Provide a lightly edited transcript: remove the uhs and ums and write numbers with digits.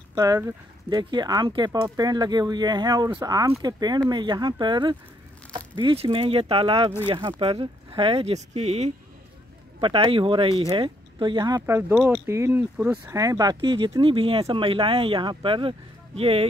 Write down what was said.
पर देखिए आम के पेड़ लगे हुए हैं और उस आम के पेड़ में यहाँ पर बीच में ये तालाब यहाँ पर है जिसकी पटाई हो रही है। तो यहाँ पर 2-3 पुरुष हैं, बाकी जितनी भी हैं सब महिलाएं यहाँ पर ये।